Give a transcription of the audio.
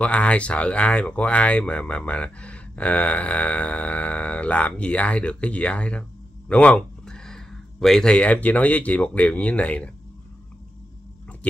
Có ai sợ ai mà có ai mà làm gì ai được cái gì ai đâu, đúng không? Vậy thì em chỉ nói với chị một điều như thế này nè.